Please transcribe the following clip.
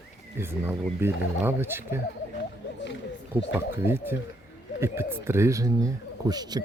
І знову білі лавочки, купа квітів і підстрижені кущики.